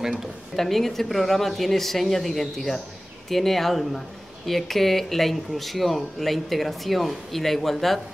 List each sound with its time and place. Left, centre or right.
0.6 s speech: centre